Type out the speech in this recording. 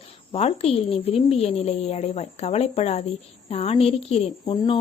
வாழ்க்கையில் நீ விரும்பிய நிலையை அடைவாய். கவலைப்படாதே, நான் இருக்கிறேன். உன்னோடு.